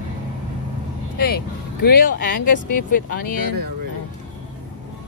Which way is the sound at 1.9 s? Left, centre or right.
Left.